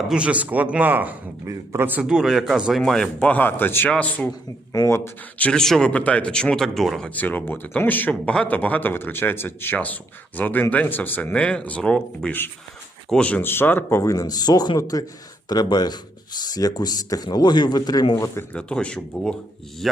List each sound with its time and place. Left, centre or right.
0.1 s speech: centre
1.5 s a man's voice: right
2.0 s speech: centre
2.8 s speech: centre
3.2 s a man's voice: centre
3.8 s speech: centre
4.3 s speech: left
4.9 s speech: left
5.4 s speech: centre
5.9 s speech: centre
7.1 s a man's voice: left
13.4 s a man's voice: left
14.0 s speech: left
18.5 s speech: centre